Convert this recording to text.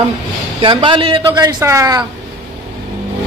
Yan, bali ito guys,